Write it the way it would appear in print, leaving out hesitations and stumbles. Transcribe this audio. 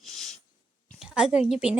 അത് കഴിഞ്ഞ് പിന്നെ.